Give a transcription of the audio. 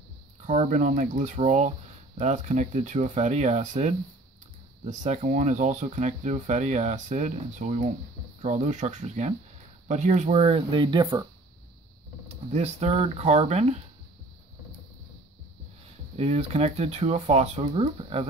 Carbon on that glycerol, that's connected to a fatty acid. The second one is also connected to a fatty acid, and so we won't draw those structures again. But here's where they differ. This third carbon is connected to a phospho group, as